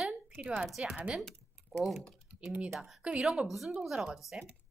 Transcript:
필요하지 않은 go입니다. 그럼 이런 걸 무슨 동사라고 하죠, 쌤?